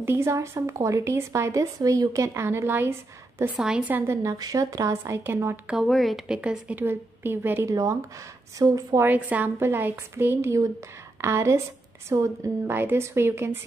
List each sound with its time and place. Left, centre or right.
0.0 s a woman's voice: right
1.8 s a woman's voice: right
3.5 s speech: centre
4.1 s a woman's voice: right
4.4 s a woman's voice: right
5.9 s a woman's voice: centre
6.2 s speech: centre
6.7 s a woman's voice: right
7.6 s a woman's voice: right
9.0 s a woman's voice: right
12.6 s a woman's voice: right